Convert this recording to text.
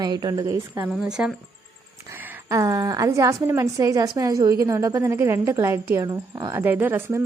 ആയിട്ടുണ്ട് ഗൈസ്. കാരണം എന്ന് വെച്ചാൽ അത് ജാസ്മിന് മനസ്സിലായി. ജാസ്മിൻ അത് ചോദിക്കുന്നുണ്ട്, അപ്പോൾ നിനക്ക് രണ്ട് ക്ലാരിറ്റിയാണോ? അതായത് റസ്മിൻ.